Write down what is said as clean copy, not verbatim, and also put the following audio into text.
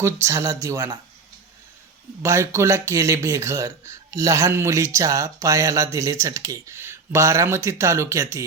झाला दिवाना. बायकोला केले बेघर, लहान मुलीच्या पायाला दिले चटके. बारामती तालुक्यातील.